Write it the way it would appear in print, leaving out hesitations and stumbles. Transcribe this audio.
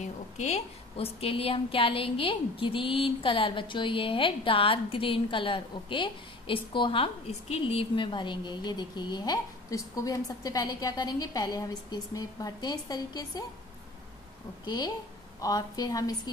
Okay, उसके लिए हम क्या लेंगे, ग्रीन कलर। बच्चों ये है dark green colour. Okay, इसको हम इसकी लीफ में भरेंगे। ये देखिए ये है, तो इसको भी हम सबसे पहले क्या करेंगे, पहले हम इसके इसमें भरते हैं इस तरीके से। ओके, और फिर हम इसकी